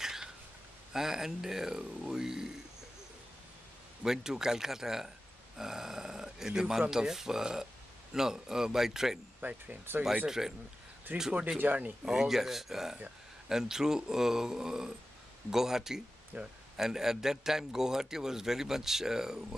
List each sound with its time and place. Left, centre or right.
0.0 s a sound: centre
0.9 s a man's voice: centre
4.0 s a man's voice: centre
9.4 s speech: right
10.2 s a man's voice: centre
11.1 s speech: right
12.0 s a man's voice: centre
16.3 s speech: right
16.7 s a man's voice: centre